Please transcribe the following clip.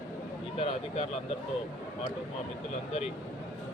ఇతర అధికారులందరితో పాటు మా మిత్రులందరి.